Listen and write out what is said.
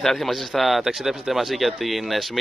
Θα έρθει μαζί σας, θα ταξιδέψετε μαζί για την Σμύρνη.